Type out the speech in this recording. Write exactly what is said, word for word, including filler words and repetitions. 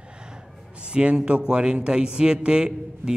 ciento cuarenta y siete.